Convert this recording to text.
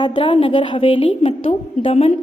ದಾದ್ರಾ ನಗರ್ ಹವೇಲಿ ಮತ್ತು ದಮನ್.